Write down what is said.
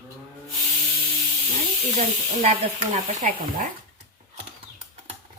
ನೋಡಿ, ಇದೊಂದು ಒಂದು ಅರ್ಧ ಸ್ಪೂನ್ ಹಾಕಷ್ಟು ಹಾಕೊಂಬ.